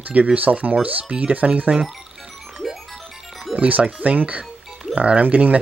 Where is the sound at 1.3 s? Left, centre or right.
Right.